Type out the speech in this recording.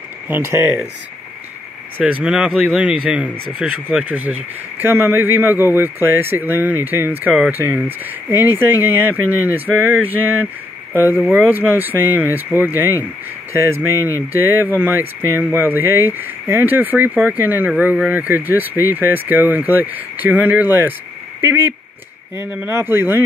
And Taz. It says Monopoly Looney Tunes, official collector's edition. Come a movie mogul with classic Looney Tunes cartoons. Anything can happen in this version of the world's most famous board game. Tasmanian Devil might spin wildly hay into free parking, and the Roadrunner could just speed past go and collect 200 less. Beep beep. And the Monopoly Looney